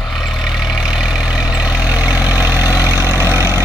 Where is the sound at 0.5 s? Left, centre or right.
Centre.